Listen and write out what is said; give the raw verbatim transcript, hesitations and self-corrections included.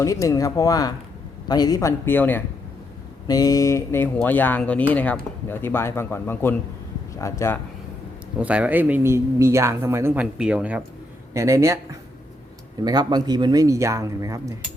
นิดนึงนะครับ เพราะว่าสาเหตุที่พันเกลียวเนี่ย ในในหัวยางตัวนี้นะครับ เดี๋ยวอธิบายให้ฟังก่อนบางคน อาจจะ สงสัยว่าเอ๊ะไม่มีมียางทำไมต้องพันเกลียวนะครับเนี่ยในเนี้ย เห็นไหมครับ บางทีมันไม่มียางเห็นไหมครับเนี่ย